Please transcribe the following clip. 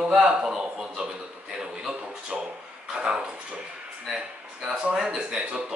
がこの本染めの手ぬぐいの特徴、型の特徴になりますね。ですからその辺ですね、ちょっと。